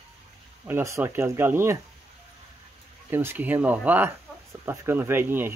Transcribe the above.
Olha só aqui as galinhas. Temos que renovar. Só tá ficando velhinha.